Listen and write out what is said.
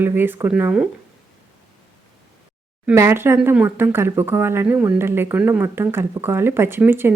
వేసుకున్నాము. బ్యాటర్ అంతా మొత్తం కలుపుకోవాలని, ఉండలు లేకుండా మొత్తం కలుపుకోవాలి. పచ్చిమిర్చి.